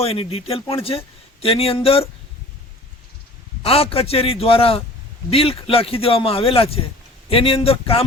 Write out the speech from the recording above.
એની detail પણ છે. તેની અંદર આ કચેરી દ્વારા બિલ લખી દેવામાં આવેલા છે. એની અંદર કામ.